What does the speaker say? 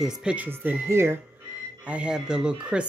There's pictures in here. I have the little